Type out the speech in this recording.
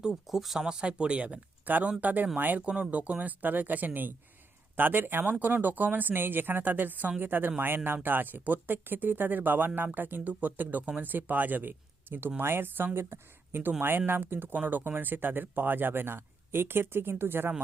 খুব সমস্যায় পড়ে যাবেন, কারণ তাদের মায়ের কোনো ডকুমেন্টস তাদের কাছে নেই। তাদের এমন কোনো ডকুমেন্টস নেই যেখানে তাদের সঙ্গে তাদের মায়ের নামটা আছে। প্রত্যেক ক্ষেত্রেই তাদের বাবার নামটা কিন্তু প্রত্যেক ডকুমেন্টসেই পাওয়া যাবে, কিন্তু মায়ের নাম কিন্তু কোনো ডকুমেন্টসে তাদের পাওয়া যাবে না। এই ক্ষেত্রে কিন্তু যারা